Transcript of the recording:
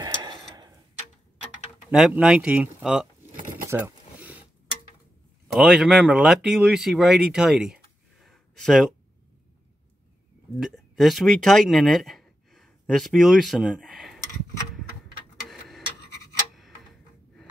Nope, 19. So, always remember, lefty loosey, righty tighty. So, this will be tightening it. This will be loosening it.